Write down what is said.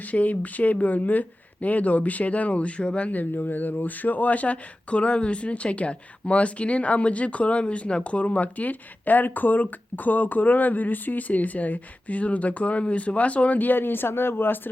Şey bir şey bölümü neydi o? Bir şeyden oluşuyor. Ben de bilmiyorum neden oluşuyor. O aşağı koronavirüsünü çeker. Maskenin amacı koronavirüsünden korunmak değil. Eğer koronavirüsüyseniz, yani vücudunuzda koronavirüsü varsa onu diğer insanlara bulaştırmak.